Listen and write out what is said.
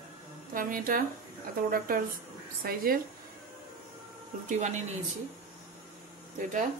তো আমি এটা এত বড় একটা সাইজের রুটি বানিয়ে নিয়েছি। তো এটা।